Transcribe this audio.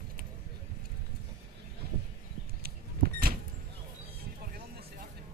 Sí, porque ¿dónde se hace?